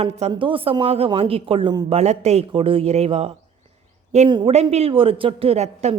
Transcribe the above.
சந்தோஷமாக வாங்கிக் கொள்ளும் பலத்தை கொடு இறைவா. என் உடம்பில் ஒரு சொட்டு இரத்தம்.